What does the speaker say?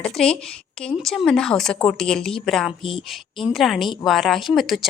ಮಾಡಿದ್ರೆ ಕೆಂಚಮ್ಮನ ಹೊಸಕೋಟೆಯಲ್ಲಿ ಬ್ರಾಹ್ಮಿ, ಇಂದ್ರಾಣಿ, ವಾರಾಹಿ ಮತ್ತು.